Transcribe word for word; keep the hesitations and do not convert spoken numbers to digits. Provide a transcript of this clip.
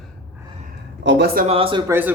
O basta mga surprise.